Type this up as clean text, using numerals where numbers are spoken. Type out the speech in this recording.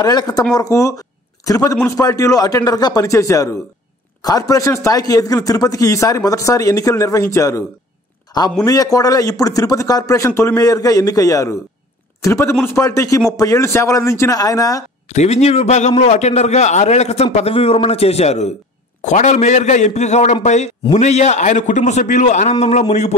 6 ఏళ్ల క్రితం వరకు తిరుపతి మున్సిపాలిటీలో అటెండర్గా పనిచేశారు. కార్పొరేషన్ స్థాయికి ఎదిగిన తిరుపతికి ఈసారి మొదటిసారి ఎన్నికలు నిర్వహించారు. ఆ మునియ్య కోడలే ఇప్పుడు తిరుపతి కార్పొరేషన్ తొలి మేయర్గా ఎన్నికయ్యారు. తిరుపతి మున్సిపాలిటీకి 30 ఏళ్లు సేవలందించిన ఆయన రెవెన్యూ విభాగంలో అటెండర్గా 6 ఏళ్ల క్రితం పదవీ విరమణ చేశారు. కోడలు మేయర్గా ఎంపిక కావడంపై మునయ్య, ఆయన కుటుంబ సభ్యులు ఆనందంలో మునిగిపోయారు.